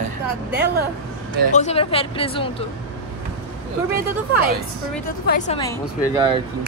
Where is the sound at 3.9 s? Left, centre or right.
Right.